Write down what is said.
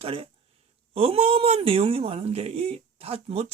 달에 어마어마한 내용이 많은데 이 다 못.